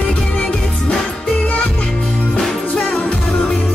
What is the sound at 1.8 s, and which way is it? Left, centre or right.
Music, left.